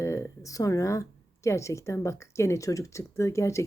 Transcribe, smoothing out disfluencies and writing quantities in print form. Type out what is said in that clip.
Sonra gerçekten bak gene çocuk çıktı. Gerçekten.